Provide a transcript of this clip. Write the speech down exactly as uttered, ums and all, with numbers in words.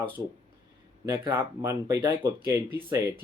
ศุกร์ นะครับ มันไปได้กฎเกณฑ์พิเศษ